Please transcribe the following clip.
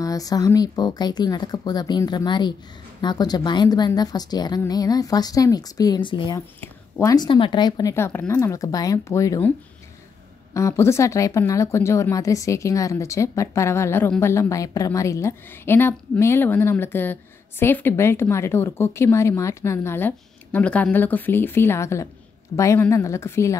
சாமி இப்போது கைத்தில் நடக்க போகுது அப்படின்ற மாதிரி நான் கொஞ்சம் பயந்து பயந்து தான் ஃபஸ்ட்டு இறங்குனேன். ஏன்னா first time experience இல்லையா. ஒன்ஸ் நம்ம ட்ரை பண்ணிட்டோம் அப்படின்னா நம்மளுக்கு பயம் போயிடும். புதுசாக ட்ரை பண்ணால கொஞ்சம் ஒரு மாதிரி ஷேக்கிங்காக இருந்துச்சு. பட் பரவாயில்ல, ரொம்பெல்லாம் பயப்படுற மாதிரி இல்லை. ஏன்னா மேலே வந்து நம்மளுக்கு சேஃப்டி பெல்ட் மாட்டிட்டு ஒரு கொக்கி மாதிரி மாட்டினதுனால நம்மளுக்கு அந்தளவுக்கு ஃபீல் ஆகலை, பயம் வந்து அந்தளவுக்கு ஃபீல்.